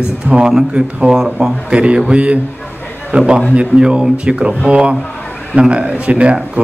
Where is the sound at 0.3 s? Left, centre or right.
Right.